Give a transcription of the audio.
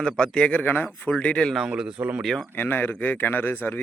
அந்த 10 ஏக்கருக்கான full detail நான் உங்களுக்கு சொல்ல முடியும். என்ன இருக்குது, கிணறு, சர்வீஸ்.